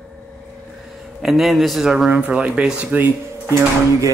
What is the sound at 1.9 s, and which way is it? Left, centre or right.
Speech, centre.